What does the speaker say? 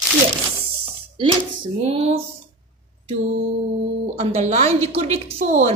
Yes, let's move to underline the correct form.